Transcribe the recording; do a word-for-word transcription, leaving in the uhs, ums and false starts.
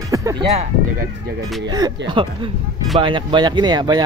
Intinya jaga jaga diri aja. Banyak-banyak ini ya, banyak.